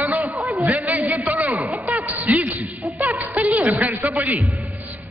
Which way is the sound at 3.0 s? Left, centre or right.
Right.